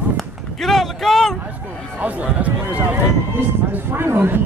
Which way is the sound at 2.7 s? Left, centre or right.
Right.